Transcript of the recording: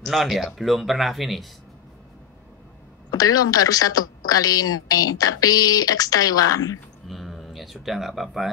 Non ya, belum pernah finish. Belum, baru satu kali ini, tapi ex Taiwan. Ya sudah, nggak apa-apa.